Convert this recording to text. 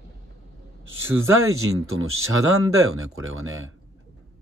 取材陣との遮断だよね、これはね。